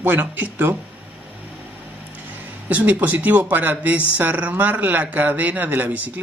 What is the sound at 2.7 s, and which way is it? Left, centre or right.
Speech, right.